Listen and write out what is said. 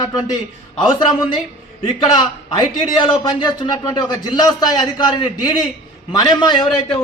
అవసరం ఉంది. ఇక్కడ ఐటీడీఏలో పనిచేస్తున్నటువంటి ఒక జిల్లా స్థాయి అధికారిని డీడీ మణెమ్మ ఎవరైతే